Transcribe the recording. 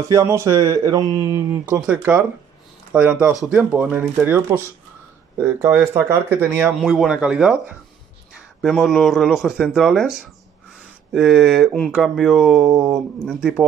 Decíamos, era un concept car adelantado a su tiempo. En el interior, pues cabe destacar que tenía muy buena calidad. Vemos los relojes centrales, un cambio en tipo